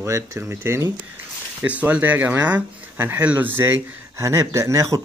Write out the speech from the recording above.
لغات ترم تاني. السؤال ده يا جماعة هنحله إزاي؟ هنبدأ ناخد.